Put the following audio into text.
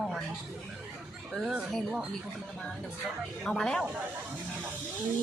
อน เออ ให้รู้ว่ามีคนกำลังจะมาเดี๋ยวเอามาแล้ว